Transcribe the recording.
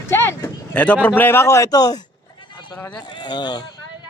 Ito problema ko, ito. Oo.